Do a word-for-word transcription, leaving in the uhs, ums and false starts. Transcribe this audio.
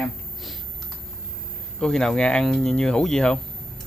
Có khi nào Nga ăn như, như hũ gì không?